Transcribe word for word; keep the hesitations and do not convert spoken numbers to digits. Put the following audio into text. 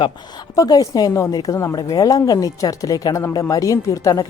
അപ്പോൾ ഗൈസ്, ഞാൻ ഇന്ന് വന്നിരിക്കുന്നത് നമ്മുടെ വേളാങ്കണ്ണി ചർച്ചിലേക്കാണ്. നമ്മുടെ മരിയൻ തീർത്ഥാടന.